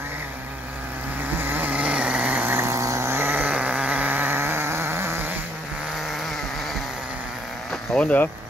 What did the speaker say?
I wonder